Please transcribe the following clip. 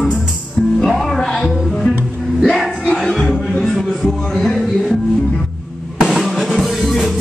All right. Let's get I know you've heard this one before. Yeah. Everybody feels.